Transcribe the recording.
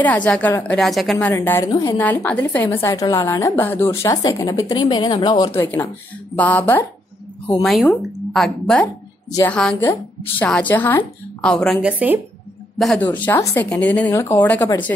രാജാക്കന്മാരുണ്ടായിരുന്നു. എന്നാലും അതിൽ ഫേമസ് ആയിട്ടുള്ള ആളാണ് ബഹദൂർ ഷാ സെക്കൻഡ്. അപ്പൊ ഇത്രയും പേരെ നമ്മൾ ഓർത്തു വെക്കണം. ബാബർ, ഹുമയൂൺ, അക്ബർ, ജഹാംഗീർ, ഷാജഹാൻ, ഔറംഗസേബ്, ബഹദൂർ ഷാ സെക്കൻഡ്. ഇതിന് നിങ്ങൾ കോഡൊക്കെ പഠിച്ചു.